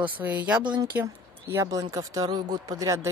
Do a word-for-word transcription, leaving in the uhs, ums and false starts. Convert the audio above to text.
Свои яблоньки. Яблонька второй год подряд.